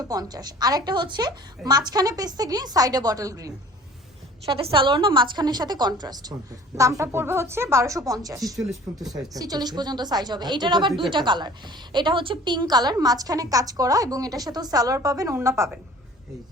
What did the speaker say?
50। আর একটা হচ্ছে মাঝখানে পেস্তা গ্রিন, সাইডে বটল গ্রিন, সাথে সালোয়ার না, মাঝখানের সাথে কন্ট্রাস্ট। দামটা পড়বে হচ্ছে 1250। 46 পর্যন্ত সাইজ। 46 পর্যন্ত সাইজ হবে। এটার আবার দুইটা কালার। এটা হচ্ছে পিঙ্ক কালার, মাঝখানে কাজ করা, এবং এটার সাথেও সালোয়ার পাবেন, ওড়না পাবেন। এই।